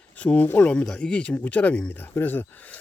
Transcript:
쑥 올라옵니다. 이게 지금 웃자람입니다. 그래서